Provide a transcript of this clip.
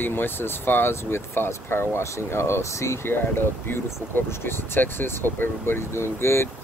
Moises Fahz with Fahz Power Washing LLC here at a beautiful Corpus Christi, Texas. Hope everybody's doing good.